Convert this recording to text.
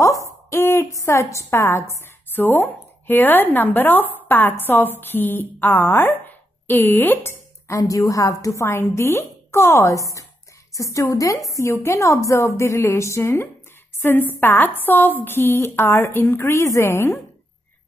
Of 8 such packs. So here number of packs of ghee are 8 and you have to find the cost. So students, you can observe the relation. Since packs of ghee are increasing,